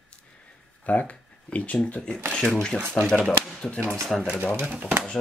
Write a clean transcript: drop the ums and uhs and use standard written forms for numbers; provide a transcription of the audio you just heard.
Tak? I czym to się różni od standardowych? Tutaj mam standardowe, pokażę.